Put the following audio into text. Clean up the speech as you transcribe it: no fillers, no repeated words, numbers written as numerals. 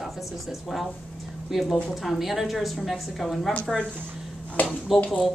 Offices as well. We have local town managers from Mexico and Rumford, local